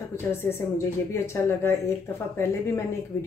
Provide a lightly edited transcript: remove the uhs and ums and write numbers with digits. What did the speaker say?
कुछ अरसे से मुझे ये भी अच्छा लगा। एक दफ़ा पहले भी मैंने एक वीडियो।